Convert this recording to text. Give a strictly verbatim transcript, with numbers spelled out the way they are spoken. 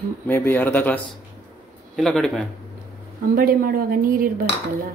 May be ಅರ್ಧ glass ಇಲ್ಲ ಕಡಿಮೆ. ಅಂಬಡೆ ಮಾಡುವಾಗ ನೀರಿರಬಾರ್ದಲ್ಲ.